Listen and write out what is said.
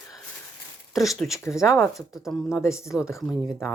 Три штучки взяла, тобто там на 10 злотих мені віддали.